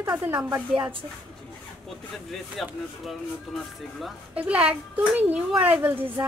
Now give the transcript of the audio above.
তাদের নাম্বার দেওয়া আছে। প্রতিটা ড্রেসই আপনার পুরো নতুন আসছে এগুলো। এগুলো একদমই new arrival design.